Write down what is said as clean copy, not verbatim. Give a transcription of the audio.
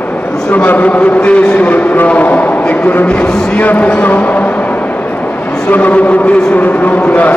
Nous sommes à vos côtés sur le plan économique si important. Nous sommes à vos côtés sur le plan de la